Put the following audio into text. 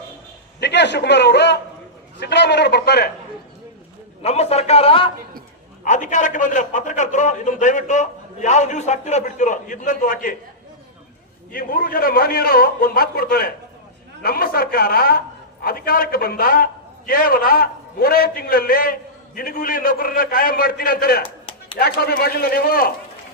ಡಿ.ಕೆ. ಶಿವಕುಮಾರ್ ಅವರು, ಸಿದ್ದರಾಮಯ್ಯ ಅವರು ಬರ್ತಾರೆ. ನಮ್ಮ ಸರ್ಕಾರ ಅಧಿಕಾರಕ್ಕೆ ಬಂದ್ರೆ, ಪತ್ರಕರ್ತರು ಇದನ್ನ ದಯವಿಟ್ಟು ಯಾವ ನ್ಯೂಸ್ ಹಾಕ್ತಿರೋ ಬಿಡ್ತಿರೋ, ಇದನ್ನಂತೂ ಹಾಕಿ. ಈ ಮೂರು ಜನ ಮಹನೀಯರು ಒಂದ್ ಮಾತು ಕೊಡ್ತಾರೆ, ನಮ್ಮ ಸರ್ಕಾರ ಅಧಿಕಾರಕ್ಕೆ ಬಂದ ಕೇವಲ 3 ತಿಂಗಳಲ್ಲಿ ದಿನಗೂಲಿ ನೌಕರನ್ನ ಕಾಯಂ ಮಾಡ್ತೀನಿ ಅಂತಾರೆ. ಯಾಕೆ ಸ್ವಾಮಿ ಮಾಡ್ಲಿಲ್ಲ ನೀವು?